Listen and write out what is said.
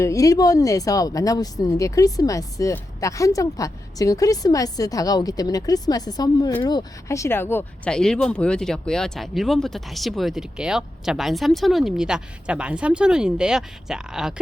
1번에서 만나볼 수 있는 게 크리스마스 딱 한정판. 지금 크리스마스 다가오기 때문에 크리스마스 선물로 하시라고 자, 1번 보여드렸고요. 자, 1번부터 다시 보여드릴게요. 자, 13,000원입니다. 자, 13,000원인데요. 자,